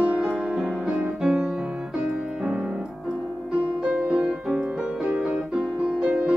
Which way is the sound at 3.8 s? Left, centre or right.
Right.